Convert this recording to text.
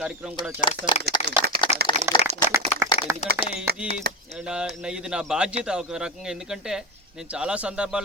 కార్యక్రమం కూడా చేస్తానని చెప్పి తెలియజేసుకుంటూ, ఎందుకంటే ఇది నా బాధ్యత ఒక రకంగా. ఎందుకంటే నేను చాలా సందర్భాలు.